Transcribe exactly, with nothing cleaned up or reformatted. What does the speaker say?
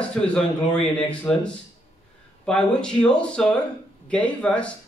To his own glory and excellence, by which he also gave us